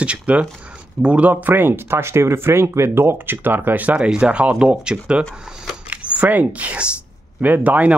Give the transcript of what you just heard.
Çıktı. Burada Frank, Taş Devri Frank ve Dog çıktı arkadaşlar. Ejderha Dog çıktı. Frank ve Dynamike.